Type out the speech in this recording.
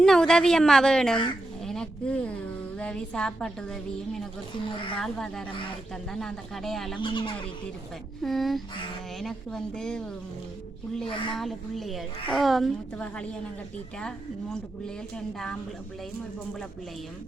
என்ன உதவி அம்மா வேணும்? எனக்கு உதவி சாப்பாட்டு உதவியும் எனக்கு ஒரு சின்ன ஒரு வாழ்வாதாரம் மாதிரி தந்தால் நான் அந்த கடையால் முன்னேறிட்டு இருப்பேன். எனக்கு வந்து பிள்ளைகள் 4 பிள்ளைகள். மூத்தவ கல்யாணம் கட்டிட்டா 3 பிள்ளைகள், 2 ஆம்பளை பிள்ளையும் ஒரு பொம்பளை பிள்ளையும்.